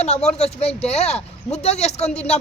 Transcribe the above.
నా మొగుడు చచ్చిపోయింటే ముద్ద చేసుకొని తిన్నా.